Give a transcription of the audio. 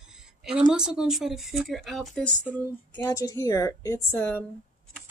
And I'm also going to try to figure out this little gadget here. It's